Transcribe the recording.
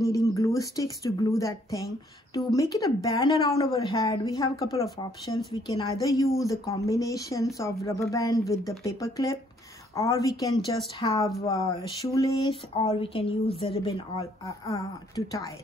Needing glue sticks to glue that thing. To make it a band around our head, we have a couple of options. We can either use the combinations of rubber band with the paper clip, or we can just have shoelace, or we can use the ribbon all to tie it.